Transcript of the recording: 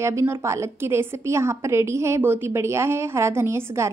Soybean और पालक की रेसिपी यहाँ पर रेडी है, बहुत ही बढ़िया है। हरा धनिया से।